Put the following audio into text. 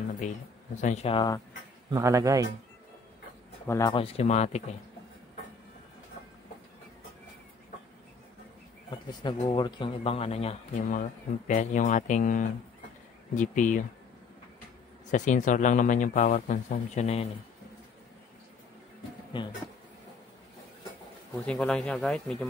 Available. Kung saan siya nakalagay. Wala akong schematic eh. At least nagwo-work yung ibang ano niya, yung ating GPU. Sa sensor lang naman yung power consumption na yun eh. Yan. Pusin ko lang siya guys, medyo